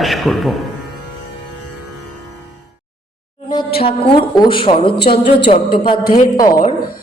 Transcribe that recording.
করব। রবীন্দ্রনাথ ঠাকুর ও শরৎচন্দ্র চট্টোপাধ্যায়ের পর।